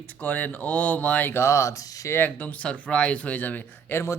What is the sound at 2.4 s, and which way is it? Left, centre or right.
Speech, left.